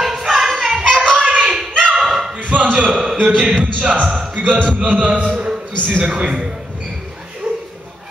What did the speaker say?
Translate Hermione! No! We found you, you killed Prince Charles. We got to London to see the Queen.